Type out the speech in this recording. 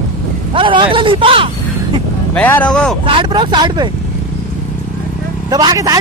अरे रोक ले लीपा। भैया रोको। साइड पर रोक, साइड पे दबा के साइड।